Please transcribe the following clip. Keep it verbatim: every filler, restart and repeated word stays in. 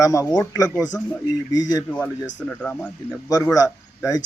Drama, ఓట్ల కోసం ఈ బీజేపీ వాళ్ళు చేస్తున్న డ్రామా. దీన్ని ఎవ్వరు కూడా దయచేసి.